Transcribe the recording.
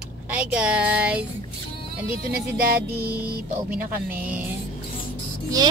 Hi guys! Nandito na si Daddy. Pauwi na kami.